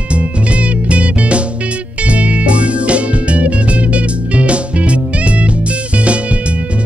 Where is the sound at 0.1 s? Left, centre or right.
Right.